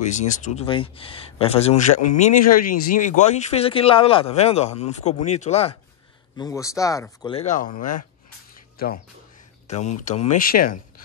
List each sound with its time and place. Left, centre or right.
0.1 s speech: left
8.7 s speech: left